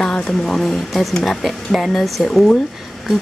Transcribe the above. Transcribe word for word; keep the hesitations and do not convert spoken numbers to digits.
ដល់តែហ្មងឯងតែសម្រាប់អ្នកដែលនៅសេអ៊ូលគឺ។